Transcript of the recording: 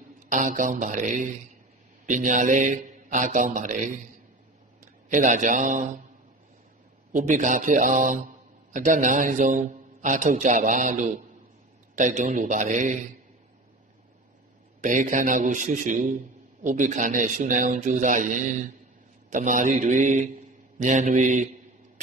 အားကောင်းပါတယ်။ပညာလည်းအားကောင်းပါတယ်။အဲဒါကြောင့်ဥပေက္ခာဖြစ်အောင်အတတ်နိုင်ဆုံးအားထုတ်ကြပါလို့တိုက်တွန်းလိုပါတယ်။ဘယ်ခန္ဓာကိုရှုရှုဥပေက္ခာနဲ့ရှုနိုင်အောင်ကြိုးစားရင်သမာဓိတွေဉာဏ်တွေ